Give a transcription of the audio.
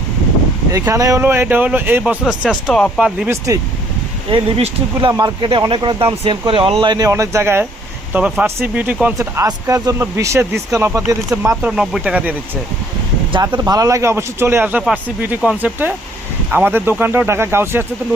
এখানে হলো, এটা হলো এই বছরের শ্রেষ্ঠ অফার লিপস্টিক। এই লিপস্টিকগুলো মার্কেটে অনেক অনেক দাম সেল করে অনলাইনে অনেক জায়গায়, তবে ফার্সি বিউটি কনসেপ্ট আজকের জন্য বিশেষ ডিসকাউন্ট অফার দিয়ে দিচ্ছে, মাত্র 90 টাকা দিয়ে দিচ্ছে। যাদের ভালো লাগে অবশ্যই চলে আসবে ফার্সি বিউটি কনসেপ্টে। আমাদের দোকানটাও ঢাকা গাউসিয়া।